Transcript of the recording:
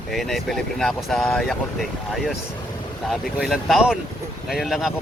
Eh, naipilibre na ako sa Yakult eh. Ayos. Sabi ko ilang taon. Ngayon lang ako.